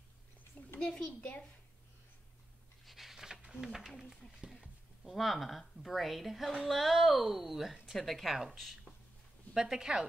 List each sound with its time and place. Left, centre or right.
0.7 s a woman's voice: centre
2.8 s pant: centre
3.9 s speech: centre
9.5 s a woman's voice: centre